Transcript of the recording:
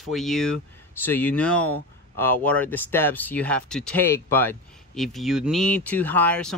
For you, so you know what are the steps you have to take. But if you need to hire some